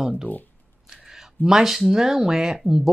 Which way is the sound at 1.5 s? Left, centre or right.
Centre.